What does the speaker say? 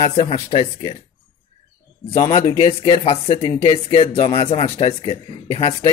আছে পাঁচটা স্কোয়ার, জমা দুইটা স্কোয়ার, পাঁচশে তিনটে স্কোয়ার, জমা আছে পাঁচটা স্কোয়ার। এই পাঁচটা।